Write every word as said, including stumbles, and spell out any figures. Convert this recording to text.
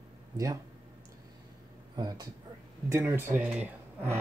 Yeah. Uh, t- dinner today.